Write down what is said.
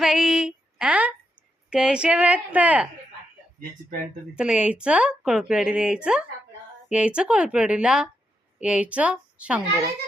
बाई, आ कसे वाटत? याची पॅन्ट. तुला यायचं कोळपेवाडीला? यायचं, यायचं कोळपेवाडीला यायचं? सांग बरं.